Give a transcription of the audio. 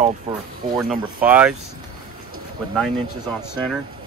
Called for 4 number 5s with 9 inches on center.